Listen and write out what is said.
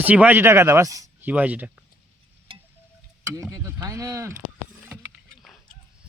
ही भाजी टाक आता, बस ही भाजी टाक. एक एकच खाय ना.